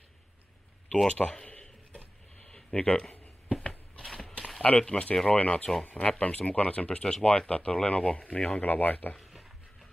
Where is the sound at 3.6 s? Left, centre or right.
Centre.